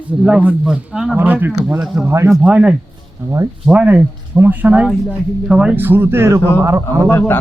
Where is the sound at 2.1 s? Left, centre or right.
Right.